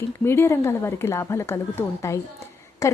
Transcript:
Media రంగాల వారికి లాభాలు కలుగుతూ ఉంటాయి.